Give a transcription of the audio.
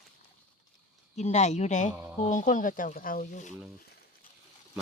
กินได้อยู่เด้ อ๋อ ผู้บางคนเขาเจ้าก็เอาอยู่ ตูมหนึ่ง